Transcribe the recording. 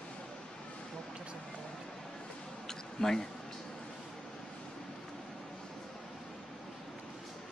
មិញ។